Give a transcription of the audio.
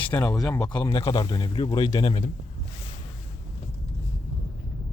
İşten alacağım. Bakalım ne kadar dönebiliyor. Burayı denemedim.